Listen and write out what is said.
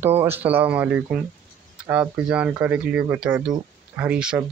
तो अस्सलाम वालेकुम, आपकी जानकारी के लिए बता दूं, हरी सब्जी।